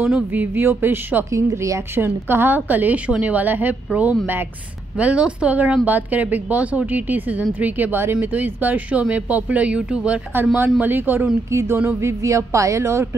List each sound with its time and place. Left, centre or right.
0.0 s a woman's voice: right
1.3 s a woman's voice: right; by 10.2 s centre
10.3 s a woman's voice: right